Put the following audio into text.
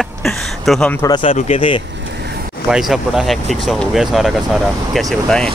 तो हम थोड़ा सा रुके थे। भाई साहब बड़ा हेक्टिक सा हो गया सारा का सारा, कैसे बताएं।